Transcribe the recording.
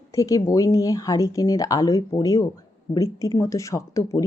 থেকে বই নিয়ে হারিকেনের আলোয় পড়েও বৃত্তির মতো শক্ত।